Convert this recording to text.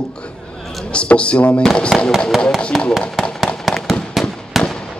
S posilami obsadil levé křídlo.